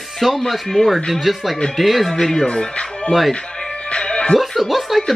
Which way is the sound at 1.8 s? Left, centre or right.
Centre.